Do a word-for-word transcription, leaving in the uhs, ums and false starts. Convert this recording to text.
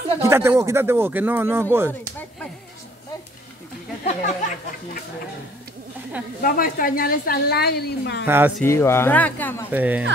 Quítate vos, quítate vos, que no, no es vos. Vamos a extrañar esas lágrimas. Ah, sí, va. Sí.